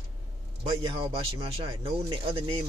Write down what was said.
But Yahweh Bashim Shai. No other name.